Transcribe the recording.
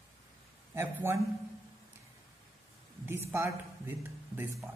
F1, this part with this part.